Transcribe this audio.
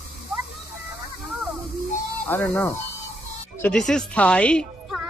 I don't know. So this is Thai.